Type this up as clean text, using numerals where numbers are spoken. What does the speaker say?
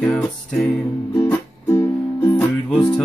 Stand. Food was.